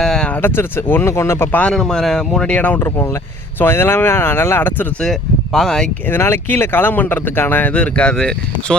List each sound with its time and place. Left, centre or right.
0.0 s a sound: centre
0.4 s speech: left
1.0 s speech: left
1.7 s speech: centre
2.5 s speech: left
3.6 s speech: left
5.0 s speech: centre
6.1 s speech: left
6.5 s speech: left; by 8.7 s centre